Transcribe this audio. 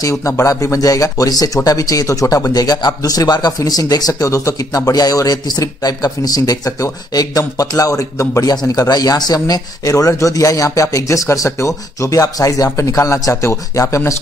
चाहिए उतना बड़ा भी बन जाएगा और इससे छोटा भी चाहिए तो छोटा बन जाएगा। आप दूसरी बार का फिनिशिंग देख सकते हो दोस्तों कितना बढ़िया है। और ये तीसरी टाइप का फिनिशिंग देख सकते हो, एकदम पतला और एकदम बढ़िया से निकल रहा है। यहाँ से हमने ये रोलर जो दिया है यहाँ पे आप एडजस्ट कर सकते हो, जो भी आप साइज यहाँ पे निकालना चाहते हो। यहाँ पे हमने